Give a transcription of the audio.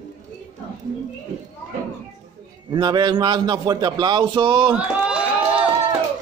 Una vez más, un fuerte aplauso.